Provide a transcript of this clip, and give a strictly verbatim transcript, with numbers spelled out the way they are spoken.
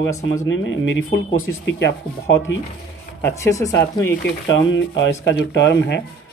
होगा समझने में। मेरी फुल कोशिश थी कि आपको बहुत ही अच्छे से साथ में एक एक टर्म, इसका जो टर्म है।